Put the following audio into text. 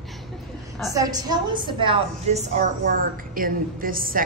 So tell us about this artwork in this section.